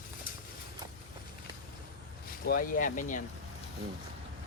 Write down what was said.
กลัวแย่ไม่เนียน